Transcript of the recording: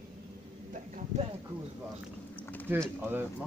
PKP, kurwa. Ty, ale.